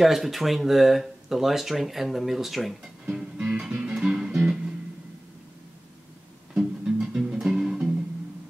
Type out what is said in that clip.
Goes between the low string and the middle string.